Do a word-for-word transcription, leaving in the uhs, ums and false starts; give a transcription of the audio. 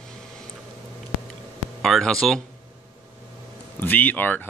Art Hustle. The Art